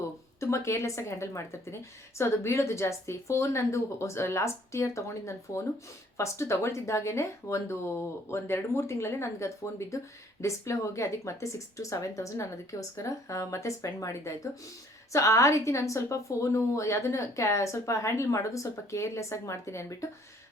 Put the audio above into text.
ತುಂಬ ಕೇರ್ಲೆಸ್ಸಾಗಿ ಹ್ಯಾಂಡಲ್ ಮಾಡ್ತಿರ್ತೀನಿ. ಸೊ ಅದು ಬೀಳೋದು ಜಾಸ್ತಿ. ಫೋನ್ ನಂದು ಲಾಸ್ಟ್ ಇಯರ್ ತೊಗೊಂಡಿದ್ದು ನನ್ನ ಫೋನು ಫಸ್ಟು ತೊಗೊಳ್ತಿದ್ದಾಗೇ 1-2-3 ತಿಂಗಳಲ್ಲೇ ನನಗೆ ಅದು ಫೋನ್ ಬಿದ್ದು ಡಿಸ್ಪ್ಲೇ ಹೋಗಿ, ಅದಕ್ಕೆ ಮತ್ತೆ 6,000 to 7,000 ನಾನು ಅದಕ್ಕೋಸ್ಕರ ಮತ್ತೆ ಸ್ಪೆಂಡ್ ಮಾಡಿದ್ದಾಯಿತು. ಸೊ ಆ ರೀತಿ ನಾನು ಸ್ವಲ್ಪ ಫೋನು ಅದನ್ನು ಸ್ವಲ್ಪ ಹ್ಯಾಂಡಲ್ ಮಾಡೋದು ಸ್ವಲ್ಪ ಕೇರ್ಲೆಸ್ಸಾಗಿ ಮಾಡ್ತೀನಿ ಅಂದ್ಬಿಟ್ಟು.